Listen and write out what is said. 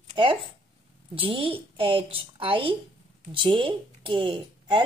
F G H I J K L.